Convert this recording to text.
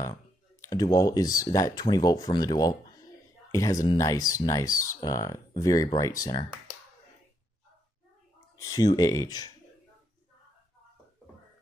DeWalt is that 20 volt from the DeWalt. It has a nice, nice, very bright center. 2AH.